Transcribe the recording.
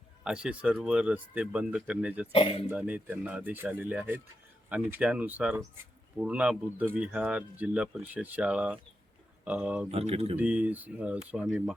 असे सर्व रस्ते बंद करण्याच्या संबंधाने त्यांना आदेश आलेले आहेत आणि त्यानुसार पूर्णा बुद्धविहार, जिल्हा परिषद शाळा, गुरुबुद्धी स्वामी.